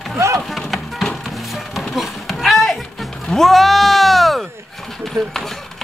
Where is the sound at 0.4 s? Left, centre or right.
Centre.